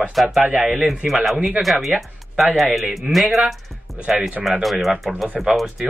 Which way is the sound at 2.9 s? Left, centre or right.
Centre.